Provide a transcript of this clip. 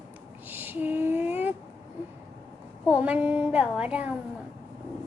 เชฟ โหมันแบบว่าดำอะ